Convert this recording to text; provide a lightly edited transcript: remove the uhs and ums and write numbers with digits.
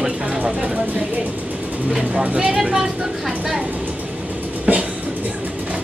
मेरे पास तो खाता है।